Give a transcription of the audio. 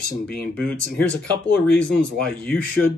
Bean boots. And here's a couple of reasons why you should